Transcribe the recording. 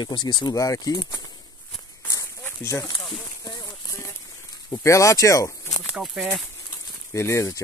Eu consegui esse lugar aqui. Que já... O pé lá, Tiel. Vou buscar o pé. Beleza, Tiel.